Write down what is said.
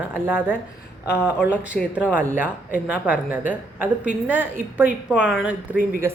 അല്ലാതെ ഉള്ള ക്ഷേത്രമല്ല എന്നാണ് പറഞ്ഞത്. അത് പിന്നെ ഇപ്പോൾ ആണ് ഇത്രയും.